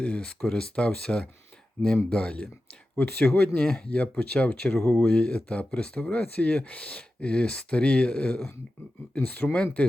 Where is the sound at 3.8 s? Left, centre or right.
Left.